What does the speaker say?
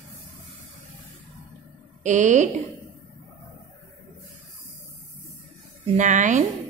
8, 9.